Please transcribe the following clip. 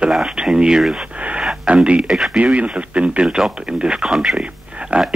The last 10 years and the experience that's been built up in this country.